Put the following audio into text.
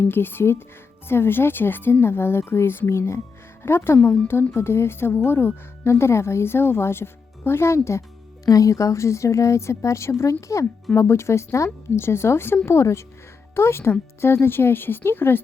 Світ — це вже частина великої зміни. Раптом Антон подивився вгору на дерева і зауважив: "Погляньте, на гілках вже з'являються перші бруньки. Мабуть, весна вже зовсім поруч". Точно, це означає, що сніг.